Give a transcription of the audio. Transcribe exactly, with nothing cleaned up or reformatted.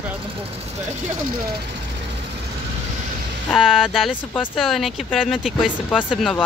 Verovatno bukvam sve i onda... A, da li su postojali neki predmeti koji ste posebno